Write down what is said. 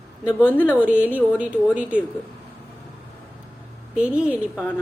இந்த பொந்தில் ஒரு எலி ஓடிட்டு ஓடிட்டு இருக்கு. பெரிய எலிப்பா.